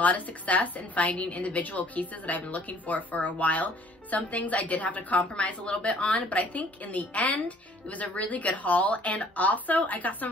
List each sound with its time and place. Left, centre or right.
0.0 s a woman's voice: left